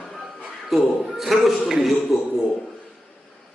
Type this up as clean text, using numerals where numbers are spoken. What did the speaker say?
또 살고 싶은 의욕도 없고.